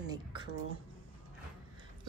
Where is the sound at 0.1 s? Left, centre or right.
Centre.